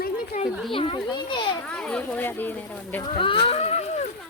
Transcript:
ദീൻ പോവാം, അതേപോലെ അതേ നേരം വണ്ടി എടുത്താൽ.